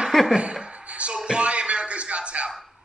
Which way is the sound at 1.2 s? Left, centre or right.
Right.